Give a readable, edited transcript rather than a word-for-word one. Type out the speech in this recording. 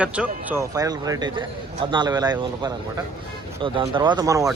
So final rate అయితే 14,500 రూపాయలు అనమాట. సో దాని తర్వాత మనం.